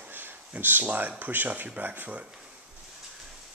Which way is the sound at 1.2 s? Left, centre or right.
Right.